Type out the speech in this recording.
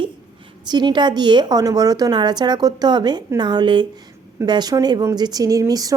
চিনিটা দিয়ে অনবরত নাড়াচাড়া করতে হবে, নাহলে বেসন এবং যে চিনির মিশ্রণ।